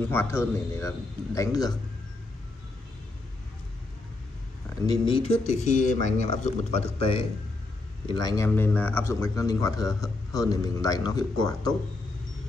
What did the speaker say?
Hoạt hơn để đánh được. Lý thuyết thì khi mà anh em áp dụng vào thực tế thì là anh em nên áp dụng cách nó linh hoạt hơn để mình đánh nó hiệu quả tốt.